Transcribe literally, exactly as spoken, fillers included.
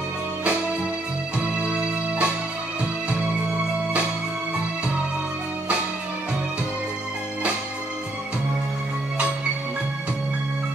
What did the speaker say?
(no speech)